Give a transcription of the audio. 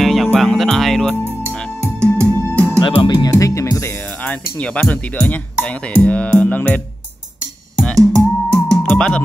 Nhạc vàng rất là hay luôn. Đấy. Đây, và mình thích thì mình có thể, ai thích nhiều bass hơn tí nữa nhé, thì anh có thể nâng lên. Đấy. Có bass.